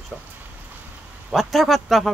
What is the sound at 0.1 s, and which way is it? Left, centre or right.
Speech, centre.